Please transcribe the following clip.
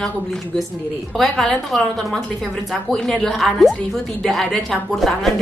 Aku beli juga sendiri. Pokoknya kalian tuh kalau nonton monthly favorites aku, ini adalah honest review, tidak ada campur tangan.